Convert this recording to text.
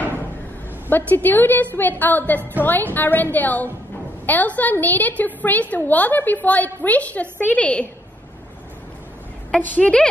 But to do this without destroying Arendelle, Elsa needed to freeze the water before it reached the city. And she did.